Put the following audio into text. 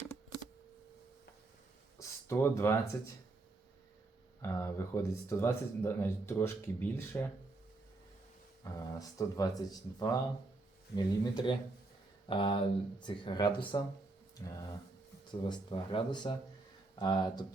120, виходить 120, навіть трошки більше, 122 міліметри цих градуса, 122 градуса. Тобто